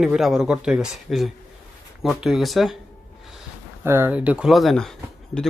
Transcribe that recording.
আবার গর্ত হয়ে গেছে, এই যে গর্ত হয়ে গেছে, আর এটা খোলা যায় না। যদি।